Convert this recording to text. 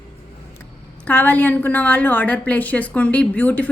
కావాలి అనుకున్న వాళ్ళు ఆర్డర్ ప్లేస్ చేసుకోండి. బ్యూటిఫుల్.